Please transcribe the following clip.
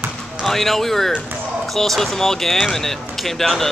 You know, we were close with them all game, and it came down to